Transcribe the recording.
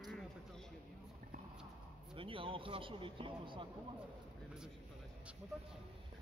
Да не, он хорошо летел, высоко. Предыдущий подача. Вот так?